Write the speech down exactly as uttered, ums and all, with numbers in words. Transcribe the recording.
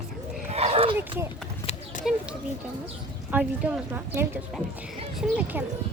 Şimdiki şimdiki videomuz, ay videomuz mu? Ne videosu be? Şimdiki.